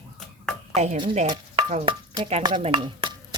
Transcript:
ใส่ให้มันแหลกเข้าใส่กันก่อนบัดนี้